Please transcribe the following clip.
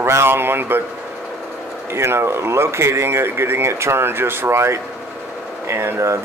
Round one, but you know, locating it, getting it turned just right. And